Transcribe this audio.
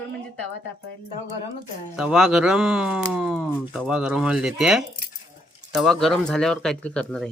म्हणजे तवा तापायला. तवा गरमच आहे. तवा गरम व्हायला देते. तवा गरम झाल्यावर काहीतरी करणार आहे.